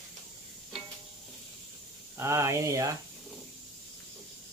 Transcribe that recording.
Ah, ini ya.